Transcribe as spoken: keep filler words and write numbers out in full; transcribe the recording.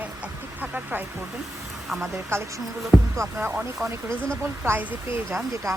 Active থাকার try করবেন। আমাদের কালেকশনগুলো কিন্তু আপনারা অনেক অনেক রিজনেবল প্রাইসে পেয়ে যান, যেটা।